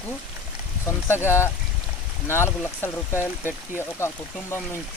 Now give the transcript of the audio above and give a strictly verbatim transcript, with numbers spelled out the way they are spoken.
సొంతగా నాలుగు లక్షల రూపాయలు పెట్టి ఒక కుటుంబం నుంచి.